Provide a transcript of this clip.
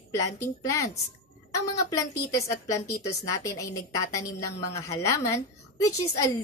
Planting plants. Ang mga plantitas at plantitos natin ay nagtatanim ng mga halaman, which is a